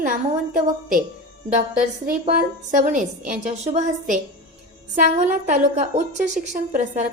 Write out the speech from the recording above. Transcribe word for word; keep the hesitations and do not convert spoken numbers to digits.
नामवंत वक्ते डॉक्टर श्रीपाल सबनीस यांच्या शुभ हस्ते सांगोला तालुका उच्च शिक्षण प्रसार.